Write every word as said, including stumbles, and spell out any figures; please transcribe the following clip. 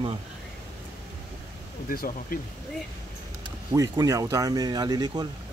Ou te swaf anpil? Wi. Wi, kounya ou ta renmen ale lekòl?